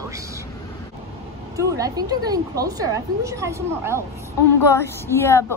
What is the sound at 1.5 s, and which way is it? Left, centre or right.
A woman's voice, centre.